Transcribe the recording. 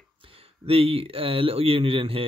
The little unit in here